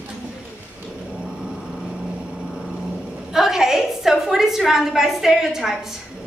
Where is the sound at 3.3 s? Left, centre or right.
Centre.